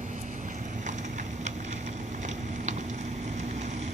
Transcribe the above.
(no speech)